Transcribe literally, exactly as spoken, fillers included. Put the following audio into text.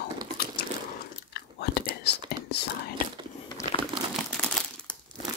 What is inside?